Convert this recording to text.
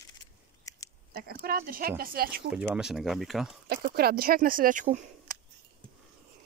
Tak akorát držák na sedačku. Podíváme se na Gabika. Tak akorát držák na sedačku.